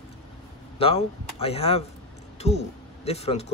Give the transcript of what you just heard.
Now I have two different.